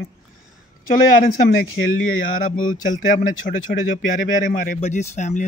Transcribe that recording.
चलो यार, इनसे हमने खेल लिया यार, अब चलते हैं अपने छोटे छोटे जो प्यारे प्यारे हमारे बजीज फैमिली।